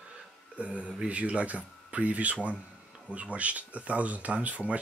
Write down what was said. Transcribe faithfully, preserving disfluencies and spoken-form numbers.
Uh, review like the previous one was watched a thousand times from.